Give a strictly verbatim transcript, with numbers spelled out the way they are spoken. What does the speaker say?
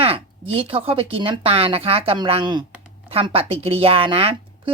ยีสต์เขาเข้าไปกินน้ำตาลนะคะกำลังทำปฏิกิริยานะ